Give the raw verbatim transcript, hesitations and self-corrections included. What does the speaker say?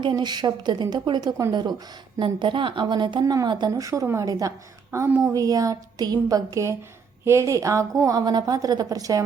ನಿಶ್ಶಬ್ದದಿಂದ ಕುಳಿತುಕೊಂಡರು. ನಂತರ ಅವನು ತನ್ನ ಮಾತನ್ನು ಶುರು ಮಾಡಿದ. ಆ ಮೂವಿಯ ಥೀಮ್ ಬಗ್ಗೆ ಹೇಳಿ ಹಾಗೂ ಅವನ ಪಾತ್ರದ ಪರಿಚಯ.